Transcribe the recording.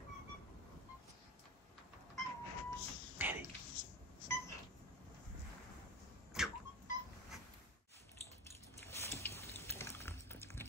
Get it.